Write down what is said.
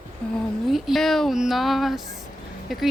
Ну і у нас який